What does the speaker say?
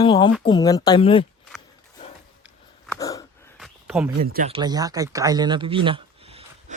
นั่งล้อมกลุ่มกันเต็มเลย ผมเห็นจากระยะไกลๆเลยนะพี่ๆนะ